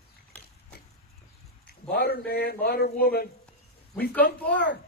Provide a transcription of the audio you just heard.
Modern man, modern woman, we've come far.